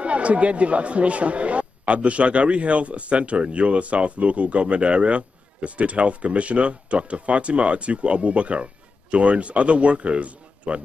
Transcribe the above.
To get the vaccination. At the Shagari Health Center in Yola South Local Government Area, the State Health Commissioner, Dr. Fatima Atiku Abubakar, joins other workers to